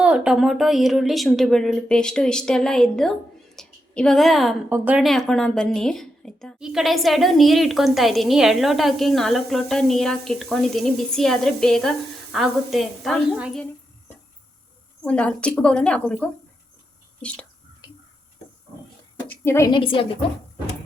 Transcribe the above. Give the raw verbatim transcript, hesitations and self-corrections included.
Tomato, ಈರುಳ್ಳಿ, ಶುಂಠಿ ಬೆಳ್ಳುಳ್ಳಿ ಪೇಸ್ಟು ಇಷ್ಟೆಲ್ಲ ಇದ್ದು ಇವಾಗ ಒಗ್ಗರಣೆ ಹಾಕೋಣ ಬನ್ನಿ, ಆಯಿತಾ? ಈ ಕಡೆ ಸೈಡು ನೀರು ಇಟ್ಕೊತಾ ಇದ್ದೀನಿ. ಎರಡು ಲೋಟ ಅಕ್ಕಿಗೆ ನಾಲ್ಕು ಲೋಟ ನೀರು ಹಾಕಿ ಇಟ್ಕೊಂಡಿದ್ದೀನಿ. ಬಿಸಿ ಆದರೆ ಬೇಗ ಆಗುತ್ತೆ ಅಂತ. ಹಾಗೇನೆ ಒಂದು ಚಿಕ್ಕ ಬೌಲಲ್ಲೇ ಹಾಕೋಬೇಕು ಇಷ್ಟು. ಇವಾಗ ಎಣ್ಣೆ ಬಿಸಿ ಆಗಬೇಕು.